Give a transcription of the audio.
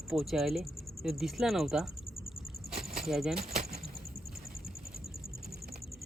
पोचायले तो दिसला नव्हता याच्यान.